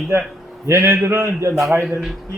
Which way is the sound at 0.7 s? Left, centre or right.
Right.